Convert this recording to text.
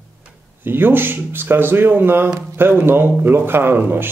już wskazują na pełną lokalność.